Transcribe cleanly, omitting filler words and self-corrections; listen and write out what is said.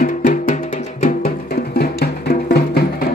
(no speech)